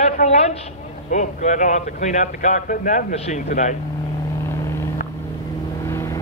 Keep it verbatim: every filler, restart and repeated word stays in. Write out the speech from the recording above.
For lunch? Oh, glad I don't have to clean out the cockpit in that machine tonight.